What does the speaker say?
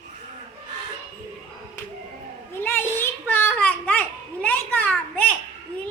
இலையின் பாகங்கள்: இலைக்காம்பு.